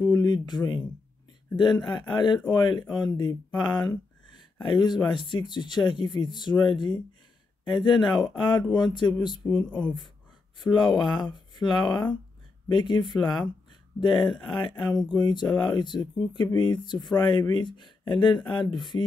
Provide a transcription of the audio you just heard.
Fully drained. Then I added oil on the pan. I used my stick to check if it's ready. And then I'll add 1 tablespoon of flour, baking flour. Then I am going to allow it to cook a bit, to fry a bit, and then add the fish.